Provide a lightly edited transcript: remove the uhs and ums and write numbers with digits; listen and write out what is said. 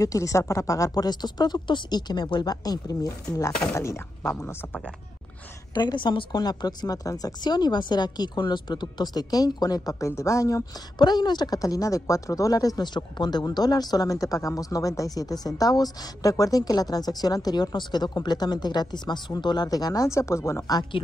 Utilizar para pagar por estos productos y que me vuelva a imprimir la Catalina. Vámonos a pagar. Regresamos con la próxima transacción y va a ser aquí con los productos de Gain, con el papel de baño. Por ahí nuestra Catalina de $4, nuestro cupón de $1, solamente pagamos 97 centavos. Recuerden que la transacción anterior nos quedó completamente gratis más $1 de ganancia. Pues bueno, aquí